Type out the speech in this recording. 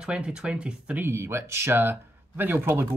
2023, which the video will probably go